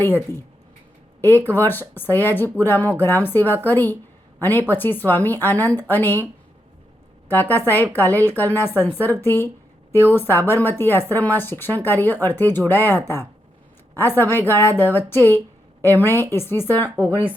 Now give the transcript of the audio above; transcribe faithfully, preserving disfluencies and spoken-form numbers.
હતી. એક વર્ષ સયાજીપુરામાં ગ્રામસેવા કરી અને પછી સ્વામી આનંદ અને કાકાસાહેબ કાલેલકરના સંસર્ગથી તેઓ સાબરમતી આશ્રમમાં શિક્ષણ કાર્ય અર્થે જોડાયા હતા. આ સમયગાળા વચ્ચે એમણે ઈસવીસન ઓગણીસો.